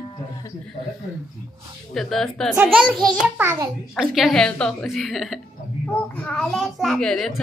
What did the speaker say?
तो दोस्तों सगल खेले पागल। आज क्या है तो वो खा ले। नहीं कह रहे।